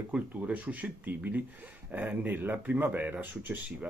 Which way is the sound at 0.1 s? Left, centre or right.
Right.